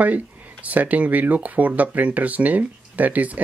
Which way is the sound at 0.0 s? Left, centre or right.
Right.